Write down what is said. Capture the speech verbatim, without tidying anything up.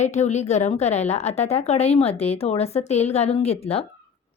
ठेवली गरम करायला. आता त्या कढईमध्ये थोडंसं तेल घालून घेतलं.